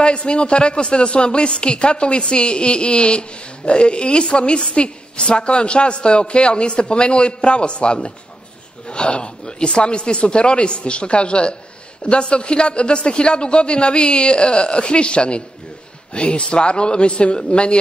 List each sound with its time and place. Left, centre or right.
0.0 s speech: left
4.7 s a sound: left
5.3 s speech: left